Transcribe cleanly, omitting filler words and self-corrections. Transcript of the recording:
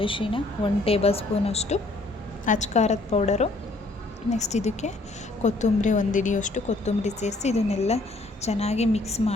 ಅರಿಶಿಣ, 1 ಟೇಬಲ್ ಸ್ಪೂನಷ್ಟು ಅಚ್ಕಾರದ ಪೌಡರು. ನೆಕ್ಸ್ಟ್ ಇದಕ್ಕೆ ಕೊತ್ತಂಬರಿ, ಒಂದು ಹಿಡಿಯಷ್ಟು ಕೊತ್ತಂಬರಿ ಸೇರಿಸಿ ಇದನ್ನೆಲ್ಲ ಚೆನ್ನಾಗಿ ಮಿಕ್ಸ್.